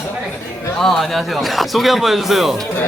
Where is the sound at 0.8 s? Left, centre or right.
Centre.